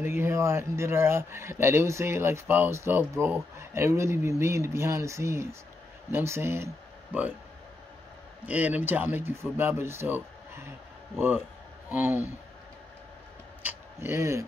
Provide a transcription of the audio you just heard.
Nigga hairline, da da. Like, they would say like foul stuff, bro. And it really be mean behind the scenes. You know what I'm saying? But yeah, let me try to make you feel bad about yourself. What? Yeah.